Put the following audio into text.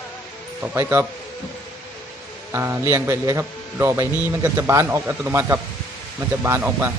ต่อไปก็ เรียงไปเรื่อยครับรอใบนี้มันก็จะบานออกอัตโนมัติครับ มันจะบานออกมา